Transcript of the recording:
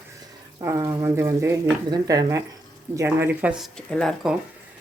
வந்து வந்து இன்னைக்கு புதன்கிழமை, ஜனவரி 1 எல்லாருக்கும்.